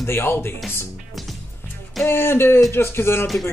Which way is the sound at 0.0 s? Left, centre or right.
Left.